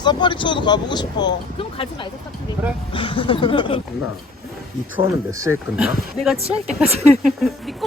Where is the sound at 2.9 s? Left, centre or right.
Centre.